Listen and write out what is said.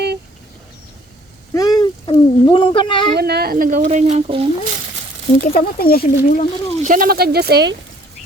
Bunong ka na. Wala, nag-auray nga ako. Yung kita mo, tanya si Bigulang ron. Siya na mag-adjust eh.